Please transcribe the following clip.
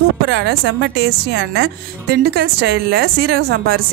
சூப்பரான செம்ம டேஸ்டியான திண்டுக்கல் ஸ்டைலில் சீரக சம்பா அரிசி.